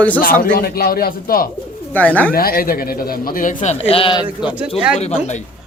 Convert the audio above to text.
কিছু সামথিং। অনেক লাহোরি আছে তো। তাই না? এই দেখেন, এটা দেখেন, মাদি দেখছেন, একদম চুল পরিমাণ নাই।